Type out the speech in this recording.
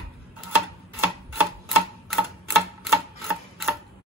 (no speech)